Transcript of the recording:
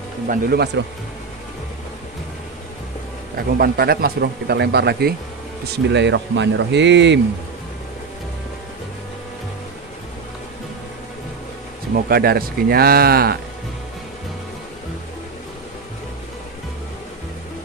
Simpan dulu Mas Bro. Kita umpan pelet Mas Bro, kita lempar lagi. Bismillahirrahmanirrahim. Semoga ada rezekinya.